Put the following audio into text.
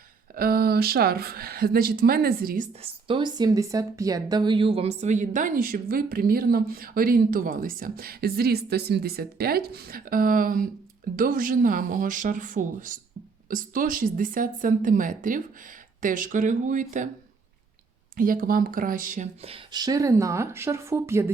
Шарф. Значить, в мене зріст 175. Даю вам свої дані, щоб ви примірно орієнтувалися. Зріст 175, довжина мого шарфу 160 см, теж коригуйте, як вам краще. Ширина шарфу 50.